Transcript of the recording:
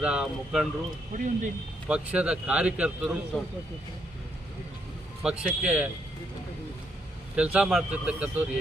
ಮುಖಂಡರು, ಪಕ್ಷದ ಕಾರ್ಯಕರ್ತರು, ಪಕ್ಷಕ್ಕೆ ಕೆಲಸ ಮಾಡ್ತಿರ್ತಕ್ಕಂಥವ್ರು.